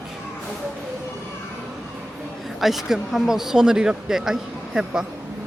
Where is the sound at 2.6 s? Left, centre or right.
Centre.